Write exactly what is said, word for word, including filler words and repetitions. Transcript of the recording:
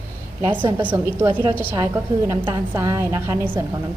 และส่วนผสมอีกตัวที่เราจะใช้ก็คือน้ำตาลทรายนะคะ ในส่วนของน้ำ